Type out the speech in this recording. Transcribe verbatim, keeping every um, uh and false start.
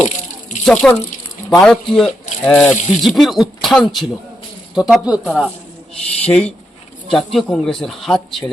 যখন ভারতীয় বিজেপির উত্থান ছিল, তথাপিও তারা সেই জাতীয় কংগ্রেসের হাত ছেড়ে।